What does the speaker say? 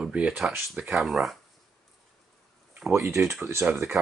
Would be attached to the camera. What you do to put this over the camera.